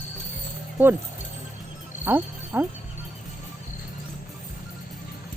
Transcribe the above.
พุ่น เอาเอา